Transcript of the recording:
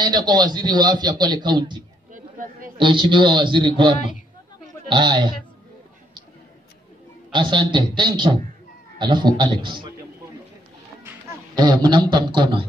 Naenda kwa waziri wa afya Kwale County, Mheshimiwa Waziri Gwama. Haya, asante, thank you. Alafu Alex, mnampa mkono.